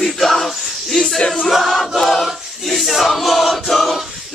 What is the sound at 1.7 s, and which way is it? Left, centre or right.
Choir, centre.